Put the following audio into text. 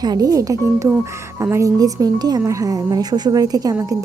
শাড়ি। এটা কিন্তু আমার এঙ্গেজমেন্টে আমার মানে শ্বশুরবাড়ি থেকে আমাকে।